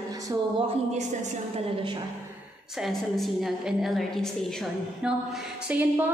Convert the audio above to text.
So, walking distance lang talaga siya sa SM Masinag and LRT station, no? So, yun po.